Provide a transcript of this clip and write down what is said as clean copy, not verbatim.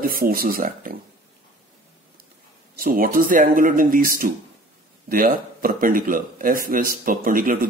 The forces acting. So what is the angle between these two? They are perpendicular. F is perpendicular to